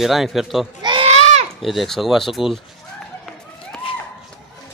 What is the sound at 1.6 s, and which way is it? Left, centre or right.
Speech, centre.